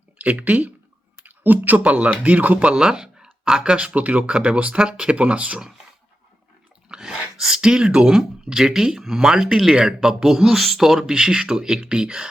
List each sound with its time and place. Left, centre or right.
0.2 s speech: right
6.8 s speech: centre
11.0 s speech: centre